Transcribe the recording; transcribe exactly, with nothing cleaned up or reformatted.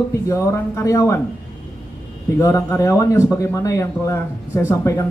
Tiga orang karyawan. Tiga orang karyawan yang sebagaimana yang telah saya sampaikan.